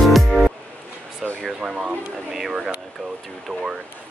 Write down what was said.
So here's my mom and me. We're gonna go through door.